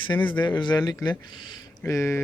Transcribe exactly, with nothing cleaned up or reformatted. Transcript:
De özellikle e,